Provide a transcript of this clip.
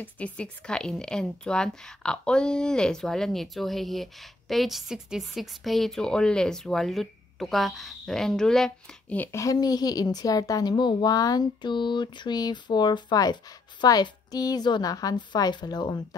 66 kha in en chuan a awl leh zual a nih chu. Hei hi page 66 phei hi chu awl leh zual lutuk a, lo en ru le. Ih hemi hi in chhiar ta ni maw? 1 2 3 4 5 5 T zawnah khan 5 a lo awm ta.